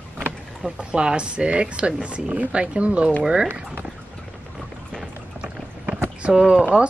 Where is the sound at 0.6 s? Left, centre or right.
Centre.